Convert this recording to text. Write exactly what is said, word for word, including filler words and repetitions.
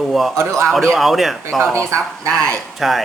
ตัว Audio out Audio out เนี่ย ไปเข้าที่ sub ได้ ใช่